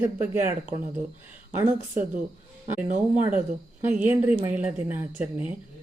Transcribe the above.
ಬಗ್ಗೆ ಆಡ್ಕೊಳೋದು, ಅಣಗ್ಸೋದು, ನೋವು ಮಾಡೋದು, ಏನ್ರಿ ಮಹಿಳಾ ದಿನಾಚರಣೆ?